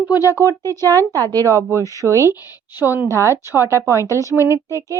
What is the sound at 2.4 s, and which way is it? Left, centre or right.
Speech, right.